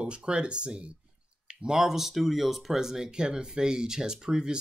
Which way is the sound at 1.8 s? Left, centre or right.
Centre.